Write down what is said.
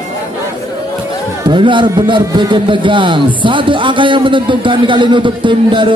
Benar-benar bikin tegang. Satu angka yang menentukan kali ini untuk tim dari